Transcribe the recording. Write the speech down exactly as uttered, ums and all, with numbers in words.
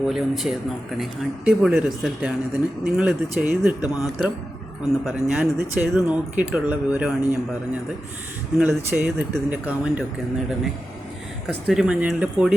പോലെ ഒന്ന് ചെയ്ത് നോക്കണേ. അടിപൊളി റിസൾട്ടാണിതിന്. നിങ്ങളിത് ചെയ്തിട്ട് മാത്രം ഒന്ന് പറ. ഞാനിത് ചെയ്ത് നോക്കിയിട്ടുള്ള വിവരമാണ് ഞാൻ പറഞ്ഞത്. നിങ്ങളിത് ചെയ്തിട്ട് ഇതിന്റെ കമൻറ്റൊക്കെ ഒന്ന് ഇടണേ. കസ്തൂരി മഞ്ഞളിന്റെ പൊടി.